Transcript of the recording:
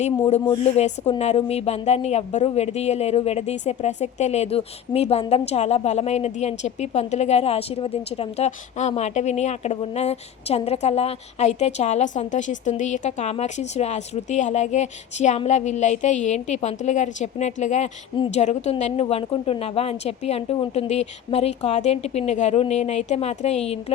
మూడు ముళ్ళు వేసుకున్నారు. మీ బంధాన్ని ఎవ్వరూ విడదీయలేరు, విడదీసే ప్రసక్తే లేదు. మీ బంధం చాలా బలమైనది అని చెప్పి పంతులు గారు ఆశీర్వదించడంతో ఆ మాట విని అక్కడ ఉన్న చంద్రకళ అయితే చాలా సంతోషిస్తుంది. ఇక కామాక్షి, శృతి అలాగే శ్యామల వీళ్ళైతే ఏంటి పంతులు గారు చెప్పినట్లుగా జరుగుతుందని నువ్వు అనుకుంటున్నావా అని చెప్పి అంటూ ఉంటుంది. మరి కాదేంటి పిన్ని గారు, నేనైతే మాత్రం ఈ ఇంట్లో.